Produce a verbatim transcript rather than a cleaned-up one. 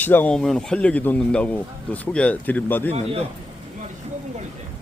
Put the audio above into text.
시장 오면 활력이 돋는다고 또 소개해 드린 바도 있는데.